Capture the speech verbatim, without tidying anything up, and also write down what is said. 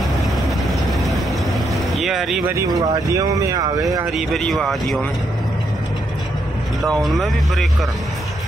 ये हरी भरी वादियों में आ गए, हरी भरी वादियों में। डाउन में भी ब्रेकर।